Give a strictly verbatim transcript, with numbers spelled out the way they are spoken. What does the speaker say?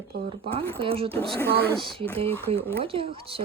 Павербанку. Я вже тут склала свій деякий одяг. Це